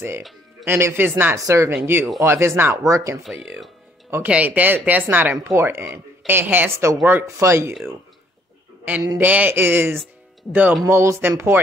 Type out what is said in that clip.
And if it's not serving you or if it's not working for you, okay, that's not important. It has to work for you. And that is the most important.